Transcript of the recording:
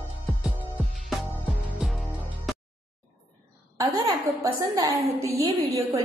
अगर आपको पसंद आया हो तो ये वीडियो को।